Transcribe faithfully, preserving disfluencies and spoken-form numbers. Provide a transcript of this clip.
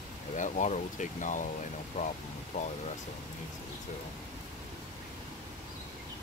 Yeah, that water will take Nala away, no problem. And probably the rest of them easily too.